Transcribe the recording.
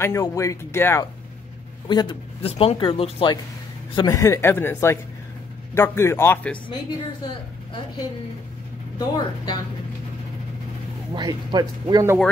I know where you can get out. We have to. This bunker looks like some hidden evidence, like Dark Leader's office. Maybe there's a hidden door down here. Right, but we don't know where.